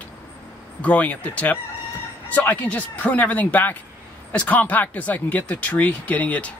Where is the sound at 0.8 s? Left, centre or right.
Left.